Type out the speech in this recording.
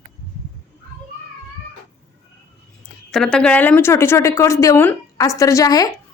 तर आता गळ्याला मी छोटे छोटे कट्स देऊन अस्तर जे आहे.